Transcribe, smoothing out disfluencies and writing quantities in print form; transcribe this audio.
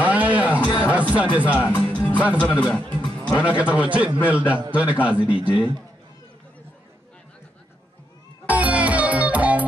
Haya, asante sana. Asante sana ndugu yangu. Ona ketagwo Jane Melda, twende kazi DJ.